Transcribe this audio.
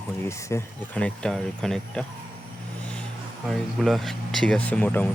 হয়ে গেছে, এখানে একটা আর এখানে একটা, আর এগুলা ঠিক আছে মোটামুটি।